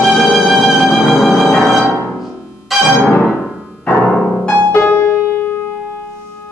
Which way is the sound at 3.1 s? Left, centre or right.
Left.